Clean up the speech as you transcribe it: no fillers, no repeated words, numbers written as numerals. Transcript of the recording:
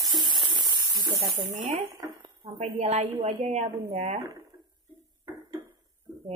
Ini kita tumis sampai dia layu aja ya Bunda. Oke.